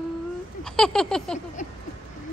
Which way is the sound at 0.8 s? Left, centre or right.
Centre.